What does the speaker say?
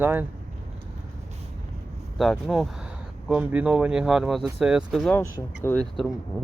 Дизайн. Так, ну, комбіновані гальма, за це я сказав, що коли.